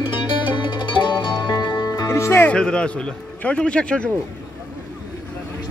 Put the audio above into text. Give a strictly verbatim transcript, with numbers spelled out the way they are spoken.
Enişte. Sedir söyle. Çocuğu çek çocuğu.